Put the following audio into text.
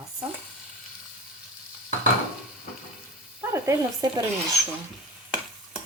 Та ретельно все перемішую.